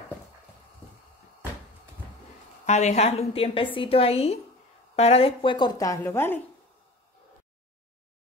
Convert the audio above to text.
A dejarlo un tiempecito ahí para después cortarlo, ¿vale?